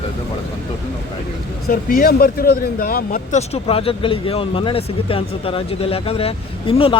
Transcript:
ಭಾಳ ಸಂತೋಷ, ನಾವು ಕಾಯ್ತಾ ಇದ್ದೀವಿ. ಸರ್, PM ಬರ್ತಿರೋದ್ರಿಂದ ಮತ್ತಷ್ಟು ಪ್ರಾಜೆಕ್ಟ್ಗಳಿಗೆ ಒಂದು ಮನ್ನಣೆ ಸಿಗುತ್ತೆ ಅನ್ಸುತ್ತೆ ರಾಜ್ಯದಲ್ಲಿ. ಯಾಕಂದರೆ ಇನ್ನೂ.